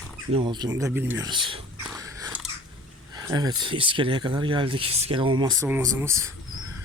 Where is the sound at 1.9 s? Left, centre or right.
Centre.